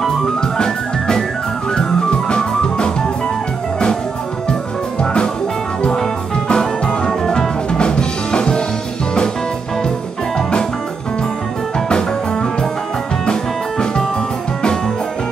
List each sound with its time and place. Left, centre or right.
0.4 s organ: centre
1.8 s music: centre
6.5 s music: centre
13.2 s music: centre